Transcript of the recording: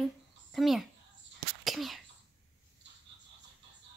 Come here. Come here.